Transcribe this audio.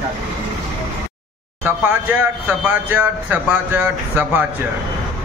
सफाचट सफाचट सफाचट सफाचट।